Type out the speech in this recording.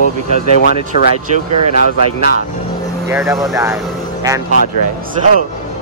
Because they wanted to ride Joker, and I was like, nah, Daredevil Dive and Padre. So.